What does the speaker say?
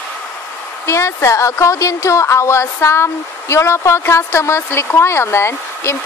Yes, according to our some Europe customers' requirement, in